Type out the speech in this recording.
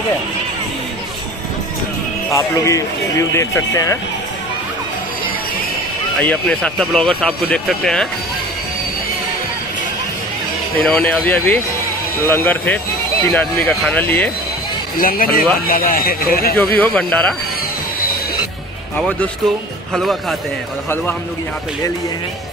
आप लोग ये व्यू देख सकते हैं। आइए अपने सस्ता ब्लॉगर साहब को देख सकते हैं। इन्होंने अभी अभी लंगर से 3 आदमी का खाना लिए। लंगर नहीं, हलवा। भंडारा है। तो भी जो भी हो भंडारा। आओ दोस्तों हलवा खाते हैं और हलवा हम लोग यहाँ पे ले लिए हैं।